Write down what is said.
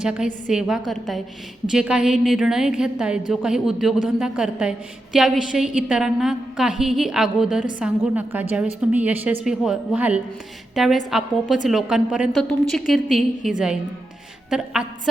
ज्या काही सेवा करताय, जे काही निर्णय घेताय, जो काही उद्योगधंदा करताय, त्याविषयी इतरांना काहीही अगोदर सांगू नका. ज्यावेळेस तुम्ही यशस्वी व्हाल त्यावेळेस आपोआपच लोकांपर्यंत तुमची कीर्ती ही जाईल. तर आजचा.